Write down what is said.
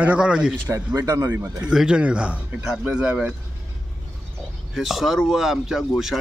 गायनॉकॉलॉजिस्ट आहेत वेटरनरीमध्ये. वेटरनरी, हां. हे ठाकरे साहेब आहेत. हे सर्व आमच्या गोशाळे.